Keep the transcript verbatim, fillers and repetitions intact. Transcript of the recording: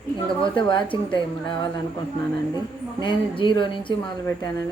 ఇంకపోతే watching time రావాలనుకుంటున్నానండి. నేను zero నుంచి మొదలుపెట్టానండి.